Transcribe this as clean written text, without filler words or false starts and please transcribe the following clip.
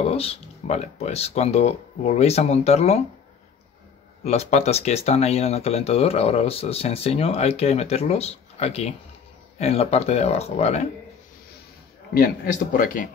Vale, pues cuando volvéis a montarlo, las patas que están ahí en el calentador, ahora os enseño, hay que meterlos aquí, en la parte de abajo, ¿vale? Bien, esto por aquí.